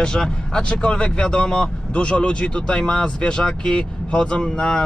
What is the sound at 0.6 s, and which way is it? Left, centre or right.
Speech, left.